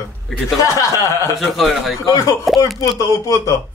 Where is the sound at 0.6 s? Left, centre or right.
Left.